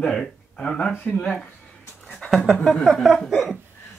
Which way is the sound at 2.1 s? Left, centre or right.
Centre.